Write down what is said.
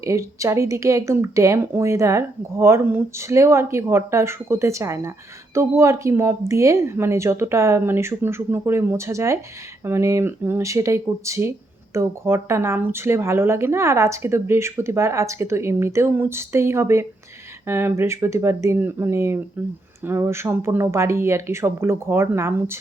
এর চারিদিকে একদম ড্যাম ওয়েদার, ঘর মুছলেও আর কি ঘরটা শুকোতে চায় না। তবুও আর কি মপ দিয়ে মানে যতটা মানে শুকনো শুকনো করে মোছা যায় মানে সেটাই করছি। তো ঘরটা না মুছলে ভালো লাগে না। আর আজকে তো বৃহস্পতিবার, আজকে তো এমনিতেও মুছতেই হবে। বৃহস্পতিবার দিন মানে সম্পূর্ণ বাড়ি আর কি সবগুলো ঘর না মুছলে।